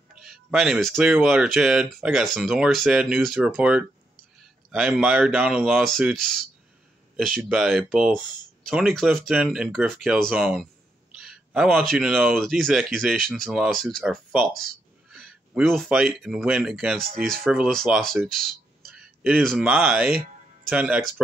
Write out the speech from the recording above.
My name is Clearwater Chad. I got some more sad news to report. I'm mired down in lawsuits issued by both Tony Clifton and Griff Calzone. I want you to know that these accusations and lawsuits are false. We will fight and win against these frivolous lawsuits. It is my 10x.